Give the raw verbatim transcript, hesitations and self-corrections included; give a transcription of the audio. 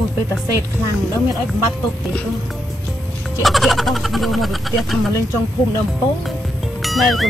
ពេលតាសេតខ្លាំងដល់មានឲ្យបំបត្តិទុកទៀតទៅជាជាទៅយកមកពីផ្ទះថាមកលេងចុងភូមិដើមពងណែ។